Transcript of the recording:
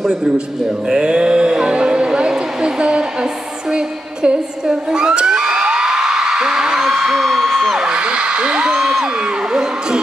선물해드리고 싶네요. I would like to present a sweet kiss to everybody. 5, 6, 7, 1 더하기 1은.